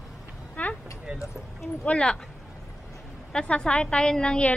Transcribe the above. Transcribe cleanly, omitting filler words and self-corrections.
Ha? Yellow. Wala. Tapos sasakay tayo ng yellow.